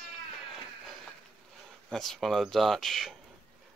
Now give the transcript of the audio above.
That's one of the Dutch.